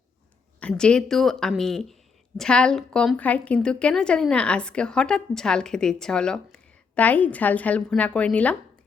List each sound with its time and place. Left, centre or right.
0.6 s a woman's voice: centre